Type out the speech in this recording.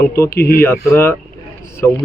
सांगतो की ही यात्रा.